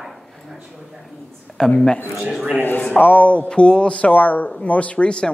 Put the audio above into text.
I'm not sure what that means. Oh, pools. So our most recent